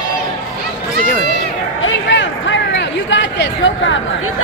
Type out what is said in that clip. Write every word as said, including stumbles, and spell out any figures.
What's he doing? Eight rounds, tire out. You got this, no problem.